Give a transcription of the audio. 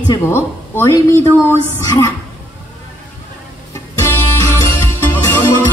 타이틀곡 월미도 사랑.